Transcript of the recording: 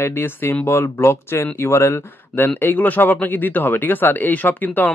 ID, symbol, blockchain, URL, দেন এইগুলো সব আপনাকে দিতে হবে, ঠিক আছে? আর এই সব কিন্তু।